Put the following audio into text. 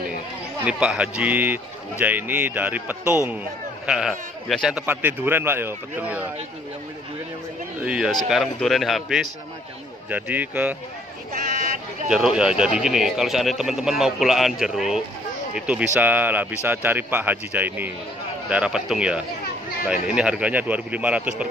Ini Pak Haji Jaini dari Petung. Biasanya tempat tiduran Pak ya, Petung ya. Iya, sekarang durian habis, jadi ke jeruk ya. Jadi gini, kalau seandainya teman-teman mau pulaan jeruk, itu bisa lah, bisa cari Pak Haji Jaini, daerah Petung ya. Nah ini harganya 2.500 per